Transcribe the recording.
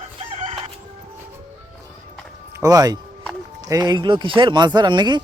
ও ভাই, এইগুলো কিসের মাছ ধরার নাকি?